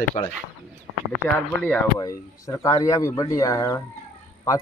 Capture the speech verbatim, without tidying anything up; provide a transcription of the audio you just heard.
विचार बढ़िया है भाई, सरकारियाँ भी बढ़िया है।